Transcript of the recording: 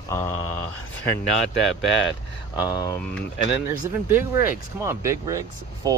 They're not that bad. And then there's even big rigs. Come on, big rigs.